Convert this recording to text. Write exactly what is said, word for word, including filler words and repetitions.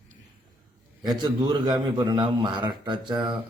याचे दूरगामी परिणाम महाराष्ट्राच्या.